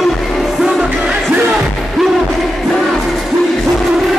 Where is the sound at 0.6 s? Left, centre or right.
Centre.